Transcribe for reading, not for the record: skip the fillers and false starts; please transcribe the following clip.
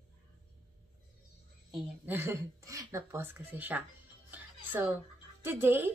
Ayan. Na-pause kasi siya. So, today,